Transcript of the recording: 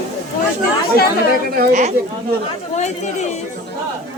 35।